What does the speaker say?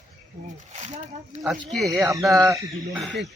আজকে আমরা।